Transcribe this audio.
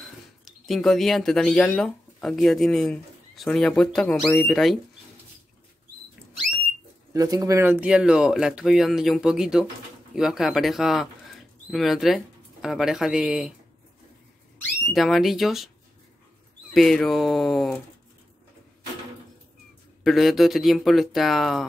5 días antes de anillarlos. Aquí ya tienen su anilla puesta, como podéis ver ahí. Los 5 primeros días la estuve ayudando yo un poquito, igual que a la pareja número 3, a la pareja de amarillos, pero ya todo este tiempo lo está.